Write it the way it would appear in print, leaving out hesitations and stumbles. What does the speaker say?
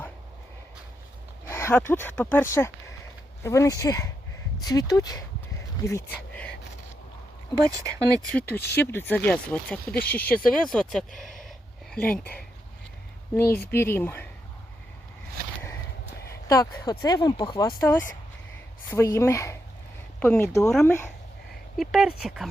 А тут, по-перше, вони ще цвітуть. Дивіться. Бачите, вони цвітуть, ще будуть зав'язуватися. Куди ще зав'язуватися? Гляньте, неизмеримо. Так, оце я вам похвасталась своїми помідорами і перчиками.